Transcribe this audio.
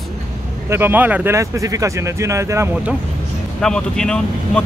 Entonces vamos a hablar de las especificaciones de una vez de la moto. La moto tiene un motor